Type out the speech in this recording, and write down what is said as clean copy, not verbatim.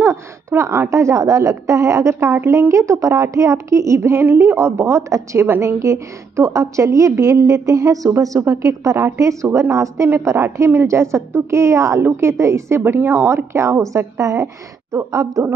ना थोड़ा आटा ज़्यादा लगता है। अगर काट लेंगे तो पराठे आपकी इवेनली और बहुत अच्छे बनेंगे। तो अब चलिए बेल लेते हैं सुबह सुबह के पराठे। सुबह नाश्ते में पराठे मिल जाए सत्तू के या आलू के तो इससे बढ़िया और क्या हो सकता है। तो अब दोनों।